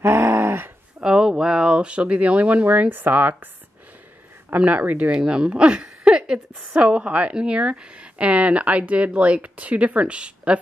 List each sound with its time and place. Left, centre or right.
0.0 s a sound: right
1.0 s speech: centre; by 3.4 s right
4.6 s speech: right
5.1 s a woman's voice: centre